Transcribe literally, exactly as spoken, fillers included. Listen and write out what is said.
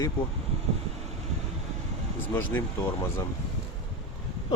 Типу з ножним тормозом.